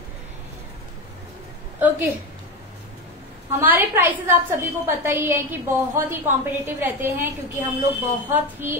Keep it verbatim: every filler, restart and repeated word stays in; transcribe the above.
Okay, हमारे prices आप सभी को पता ही है कि बहुत ही कॉम्पिटिटिव रहते हैं, क्योंकि हम लोग बहुत ही।